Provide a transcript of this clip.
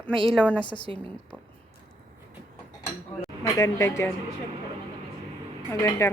May ilaw na sa swimming pool. Maganda dyan. Maganda.